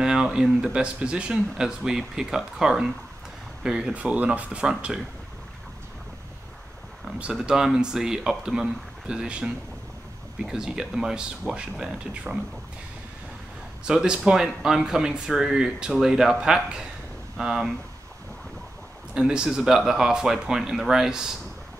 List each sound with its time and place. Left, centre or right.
0.0 s speech: centre
7.2 s speech: centre
13.8 s speech: centre
19.1 s speech: centre